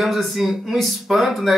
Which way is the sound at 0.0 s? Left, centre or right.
Centre.